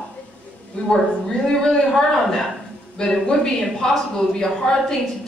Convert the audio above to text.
We worked really, really hard on that, but it would be impossible. It would be a hard thing to